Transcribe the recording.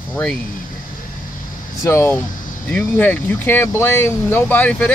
Afraid. So you can't blame nobody for